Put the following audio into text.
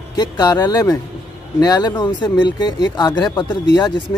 के कार्यालय में, न्यायालय में उनसे मिलकर एक आग्रह पत्र दिया, जिसमें।